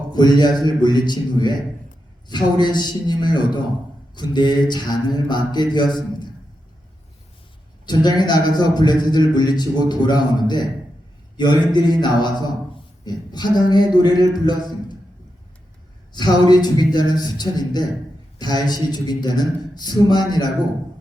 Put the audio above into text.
골리앗을 물리친 후에 사울의 신임을 얻어 군대의 장을 맡게 되었습니다. 전장에 나가서 블레셋을 물리치고 돌아오는데 여인들이 나와서 환영의 노래를 불렀습니다. 사울이 죽인 자는 수천인데 다윗이 죽인 자는 수만이라고.